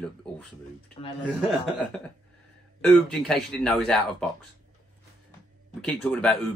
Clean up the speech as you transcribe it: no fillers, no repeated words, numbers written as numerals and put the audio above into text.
Look awesome oobed. And I love Oobed, in case you didn't know, is out of box. We keep talking about